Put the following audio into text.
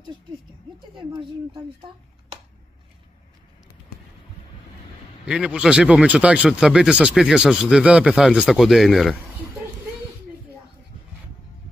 Τα σπίτια. Γιατί δεν μας δίνουν τα λεφτά; Είναι που σας είπε ο Μητσοτάκης ότι θα μπείτε στα σπίτια σας, ότι δεν θα πεθάνετε στα κοντέινερ. Σε 3 μέρες με.